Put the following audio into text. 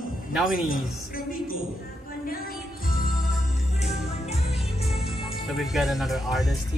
Nominees. So we've got another artist.